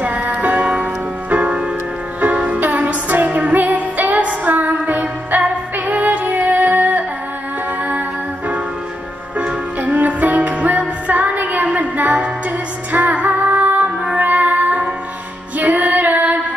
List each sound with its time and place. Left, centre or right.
0.0 s music: right
2.1 s music: right
9.8 s music: right
12.9 s female singing: right
14.1 s music: right